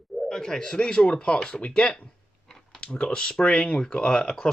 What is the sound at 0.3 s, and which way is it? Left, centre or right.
Speech, centre.